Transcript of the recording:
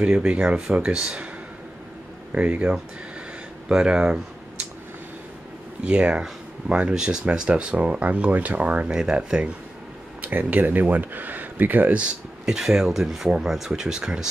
Video being out of focus. There you go. But yeah, mine was just messed up, so I'm going to RMA that thing and get a new one because it failed in 4 months, which was kind of